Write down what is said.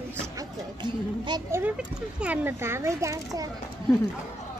Okay. And everybody thinks I'm a ballet dancer.